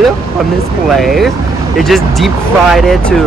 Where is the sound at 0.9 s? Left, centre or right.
Centre.